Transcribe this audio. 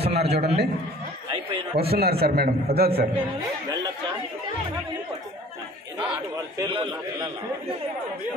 వస్తున్నారు చూడండి, వస్తున్నారు సార్ మేడం. అదే సార్.